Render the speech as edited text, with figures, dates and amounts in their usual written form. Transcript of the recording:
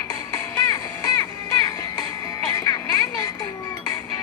กาบกาบกาบเป็ดอาบน้ำในคู